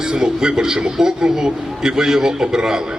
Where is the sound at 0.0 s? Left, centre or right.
Right.